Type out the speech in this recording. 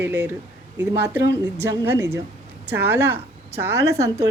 చేయలేరు. ఇది మాత్రం నిజంగా నిజం. చాలా చాలా సంతోషం.